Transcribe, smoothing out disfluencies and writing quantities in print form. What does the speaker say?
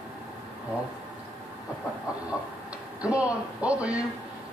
Huh? Come on, both of you.